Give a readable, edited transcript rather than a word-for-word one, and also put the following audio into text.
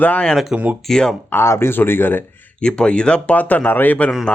எனக்கு முக்கியம் அப்படின்னு சொல்லியிருக்காரு. இப்போ இதை பார்த்தா நிறைய பேர் என்னன்னா,